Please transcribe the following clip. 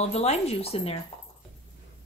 Of the lime juice in there.